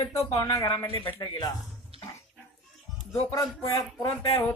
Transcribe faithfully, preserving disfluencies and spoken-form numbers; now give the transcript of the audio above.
तो पाहुणा घरामध्ये भेटला गेला. जोपर्यंत पुरण तयार होत.